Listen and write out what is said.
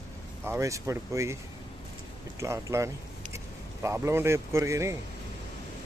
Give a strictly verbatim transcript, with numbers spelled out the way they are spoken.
ఆవేశపడిపోయి ఇట్లా అట్లా అని ప్రాబ్లం ఉంటే చెప్పుకోరు కానీ.